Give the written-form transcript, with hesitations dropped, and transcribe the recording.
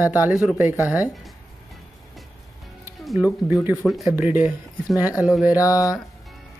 45 रुपये का है। Look beautiful everyday. इसमें है एलोवेरा।